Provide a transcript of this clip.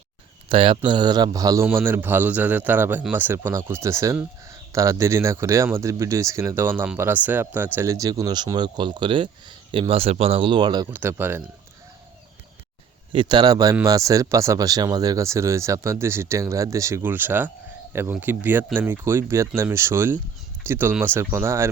তাই আপনারা যারা ভালো মানের ভালো যাদের তারাবাইম মাছের পোনা খুঁজতেছেন, তারা দেরি না করে আমাদের ভিডিও স্ক্রিনে দেওয়া নাম্বার আছে, আপনারা চাইলে যে কোনো সময় কল করে এই মাছের পোনাগুলো অর্ডার করতে পারেন। এই তারাবাইম মাছের পাশাপাশি আমাদের কাছে রয়েছে আপনার দেশি ট্যাংরা, দেশি গুলশা এবং কি ভিয়েতনামি কই, ভিয়েতনামি শৈল, চিতল মাছের পোনা। আর।